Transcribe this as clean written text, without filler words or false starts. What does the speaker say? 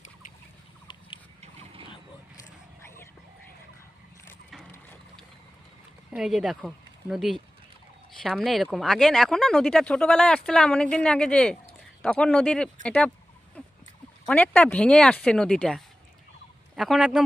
এই যে দেখো নদী সামনে এরকম। আগে এখন না নদীটা ছোটোবেলায় আসছিলাম অনেকদিন আগে, যে তখন নদীর এটা অনেকটা ভেঙে আসছে নদীটা, এখন একদম।